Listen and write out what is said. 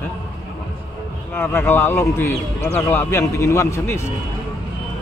Lada ka la long te, lada ka la biang te ngin wan shane.